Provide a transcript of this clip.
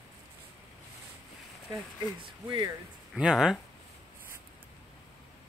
That is weird. Ja, hè?